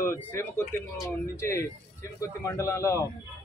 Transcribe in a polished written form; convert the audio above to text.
చీమకుర్తి నుంచి చీమకుర్తి మండలంలో